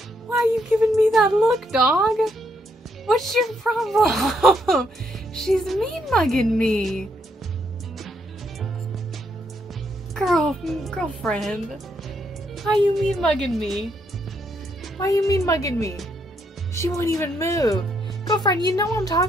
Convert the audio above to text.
Why are you giving me that look, dog? What's your problem? She's mean mugging me. Girlfriend. Why you mean mugging me? Why you mean mugging me? She won't even move. Girlfriend, you know I'm talking.